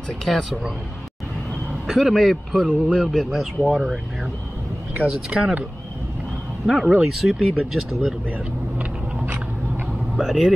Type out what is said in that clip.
It's a casserole. Could have maybe put a little bit less water in there because it's kind of not really soupy, but just a little bit. But it